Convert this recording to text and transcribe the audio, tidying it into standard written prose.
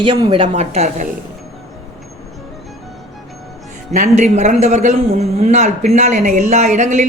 செய்யவும் விடமாட்டார்கள். நன்றி மறந்தவர்களும் உன் முன்னால் பின்னால் என எல்லா இடங்களிலும்.